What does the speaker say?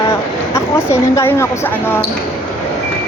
Ako kasi, nanggaling ako sa ano,